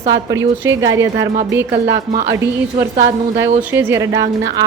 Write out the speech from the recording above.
વરસાદ પડ્યો છે. ગારિયાધારમાં 2 કલાકમાં 2.5 ઇંચ વરસાદ નોંધાયો છે, જ્યારે ડાંગના